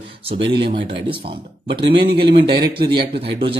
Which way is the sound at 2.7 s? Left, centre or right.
Centre.